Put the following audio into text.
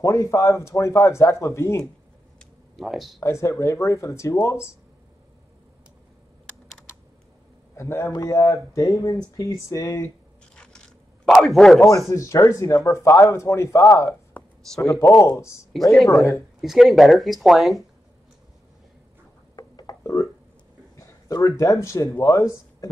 25 of 25, Zach LaVine. Nice. Nice hit, Ravery for the T-Wolves. And then we have Damon's PC. Bobby Portis. Oh, and it's his jersey number, 5 of 25 for the Bulls. He's getting better. He's getting better. He's playing. The redemption was.